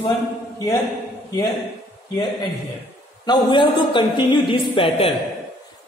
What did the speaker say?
One here, here, here and here. Now we have to continue this pattern.